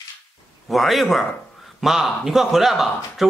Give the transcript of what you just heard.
玩一会儿。妈，你快回来吧，这。